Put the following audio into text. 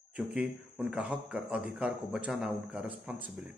क्योंकि उनका हक और अधिकार को बचाना उनका रिस्पॉन्सिबिलिटी।